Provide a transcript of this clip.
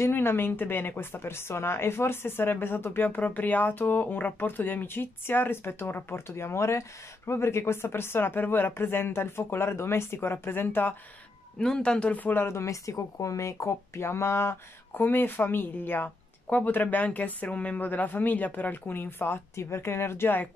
Genuinamente bene questa persona e forse sarebbe stato più appropriato un rapporto di amicizia rispetto a un rapporto di amore, proprio perché questa persona per voi rappresenta il focolare domestico, rappresenta non tanto il focolare domestico come coppia, ma come famiglia. Qua potrebbe anche essere un membro della famiglia per alcuni, infatti, perché l'energia è